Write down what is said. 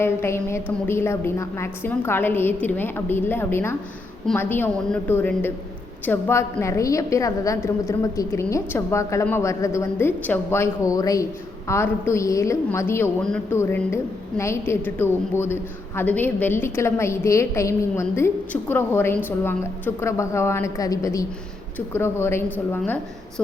Time ஏற்ற முடியல அப்படின்னா மேக்ஸிமம் காலையில் ஏற்றிடுவேன். அப்படி இல்லை அப்படின்னா மதியம் 1 to 2. செவ்வாய் நிறைய பேர் அதை தான் திரும்ப திரும்ப கேட்குறீங்க. செவ்வாய்க்கிழமை வர்றது வந்து செவ்வாய் ஹோரை 6 to 7, மதியம் 1 to 2, night 8 to 9. அதுவே வெள்ளிக்கிழமை இதே டைமிங் வந்து சுக்கிர ஹோரைன்னு சொல்லுவாங்க. சுக்கிர பகவானுக்கு அதிபதி சுக்கிர ஹோரைன்னு சொல்லுவாங்க. ஸோ.